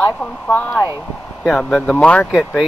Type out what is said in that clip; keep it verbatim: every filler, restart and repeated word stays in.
iPhone five. Yeah, but the market.